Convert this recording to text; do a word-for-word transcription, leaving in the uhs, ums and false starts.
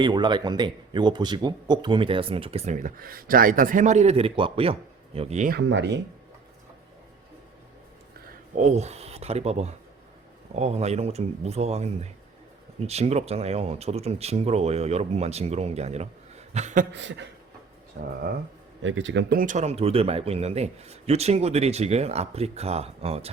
올라갈 건데 요거 보시고 꼭 도움이 되셨으면 좋겠습니다. 자, 일단 세 마리를 데리고 왔고요. 여기 한 마리. 어우, 다리 봐봐. 어, 나 이런 거 좀 무서워하는데. 좀 징그럽잖아요. 저도 좀 징그러워요. 여러분만 징그러운 게 아니라. 자, 이렇게 지금 똥처럼 돌돌 말고 있는데 이 친구들이 지금 아프리카 어,